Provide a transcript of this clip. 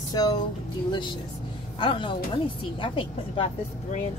So delicious. I don't know. Let me see. I think putting about this brand.